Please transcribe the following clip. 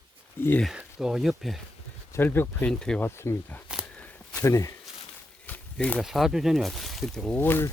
예, 또 옆에 절벽 포인트에 왔습니다. 전에 여기가 4주 전에 왔죠. 그때 5월.